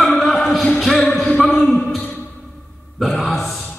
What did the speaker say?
De astăzi și ceruri și pământ. Dar azi